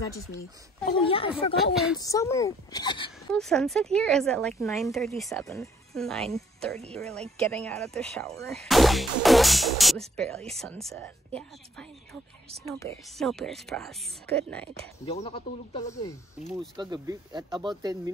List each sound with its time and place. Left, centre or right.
0.8 s speech: centre
1.6 s a woman's voice: centre
2.0 s speech: centre
3.3 s a woman's voice: centre
13.2 s a woman's voice: centre
15.0 s speech: left
16.9 s speech: centre